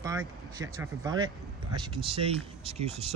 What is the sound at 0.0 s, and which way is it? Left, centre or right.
Speech, centre.